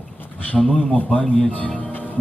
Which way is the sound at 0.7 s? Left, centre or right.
Left.